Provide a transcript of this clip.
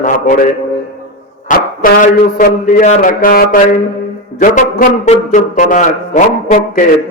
না পড়ে, হাত্তা ইউসাল্লিয়া রাকাতাইন, যতক্ষণ পর্যন্ত না কমপক্ষে।